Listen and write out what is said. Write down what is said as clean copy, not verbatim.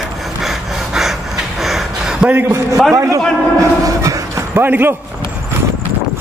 बाहर निकलो, बाहर निकलो, बाहर निकलो।